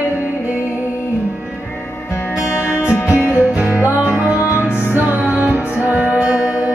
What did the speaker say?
To get along sometimes.